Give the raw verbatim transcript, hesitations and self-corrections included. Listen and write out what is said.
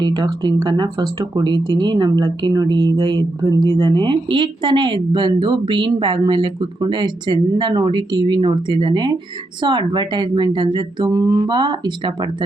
Detox ಡ್ರಿಂಕನ್ನು first ಕುಡಿತೀನಿ. ನಮ್ಮ lucky ನೋಡಿ ಈಗ ಎದ್ದು ಬಂದಿದ್ದಾನೆ. ಈಗ ತಾನೇ ಎದ್ದು ಬಂದು ಬೀನ್ ಬ್ಯಾಗ್ ಮೇಲೆ ಕೂತ್ಕೊಂಡು ಎಷ್ಟು ಚೆಂದ ನೋಡಿ ಟಿ ವಿ ನೋಡ್ತಿದ್ದಾನೆ. ಸೊ ಅಡ್ವರ್ಟೈಸ್ಮೆಂಟ್ ಅಂದರೆ ತುಂಬ ಇಷ್ಟಪಡ್ತಾನೆ.